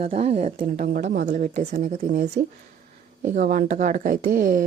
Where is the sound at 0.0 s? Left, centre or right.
Right.